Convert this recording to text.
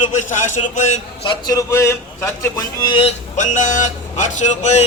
रुपये, 600 रुपये, 700 रुपये, 725, 50, 800 रुपये.